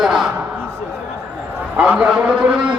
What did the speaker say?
আমরা মনে করি।